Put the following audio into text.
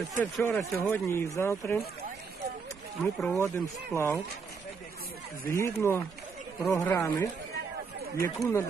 Це вчора, сьогодні і завтра ми проводимо сплав згідно програми, яку надає.